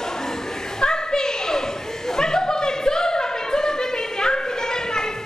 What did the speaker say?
Vabbè, ma dopo mezz'ora una persona pretende anche di avere una.